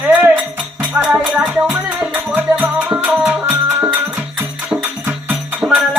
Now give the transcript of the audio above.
పరాయి రాజ్యం మనం వెళ్ళిపోతే బామా మన.